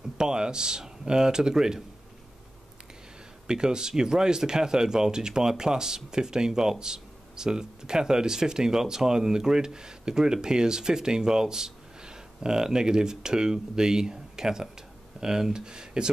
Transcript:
Bias to the grid, because you've raised the cathode voltage by plus 15 volts. So the cathode is 15 volts higher than the grid. The grid appears 15 volts negative to the cathode. And it's